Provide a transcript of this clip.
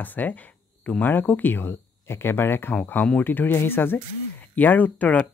আছে, তোমাৰ আকৌ কি হ'ল? একেবাৰে খাওঁ খাওঁ মূৰ্তি ধৰি আহিছা যে? ইয়াৰ উত্তৰত।